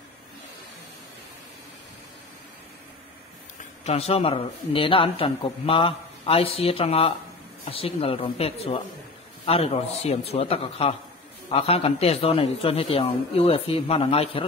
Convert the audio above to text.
Transformer nena an tan kawp hma IC atanga a signal rawn pek chhuah a ri rawn siam chhuah taka kha ah khan kan test dawn a nih chuan hetiang ang UF hi hman a ngai kher.